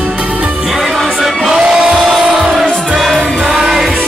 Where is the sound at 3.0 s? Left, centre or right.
Centre.